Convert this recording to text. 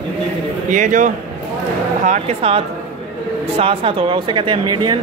ये जो हार्ट के साथ साथ साथ होगा उसे कहते हैं मीडियन।